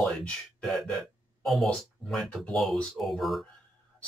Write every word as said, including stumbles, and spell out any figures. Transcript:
That, that almost went to blows over.